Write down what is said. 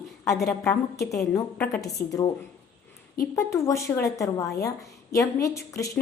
ಅದರ ಪ್ರಾಮುಖ್ಯತೆಯನ್ನು ಪ್ರಕಟಿಸಿದರು. 20 ವರ್ಷಗಳ ತರುವಾಯ ಎಂ.ಎಚ್. ಕೃಷ್ಣ.